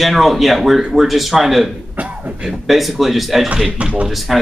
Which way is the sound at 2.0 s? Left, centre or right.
Right.